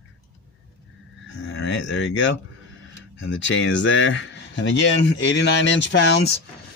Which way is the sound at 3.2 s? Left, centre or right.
Left.